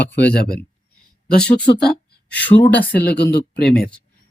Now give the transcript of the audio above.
হয়ে যাবেন। দর্শক শ্রোতা, শুরুটা ছিল কিন্তু প্রেমের।